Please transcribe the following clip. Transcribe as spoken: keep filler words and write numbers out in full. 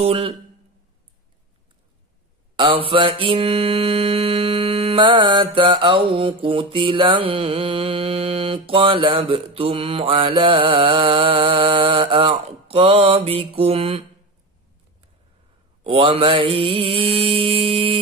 أفإن مات أو قتل انقلبتم على أعقابكم ومن.